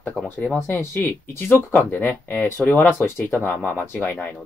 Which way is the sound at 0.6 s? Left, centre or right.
Left.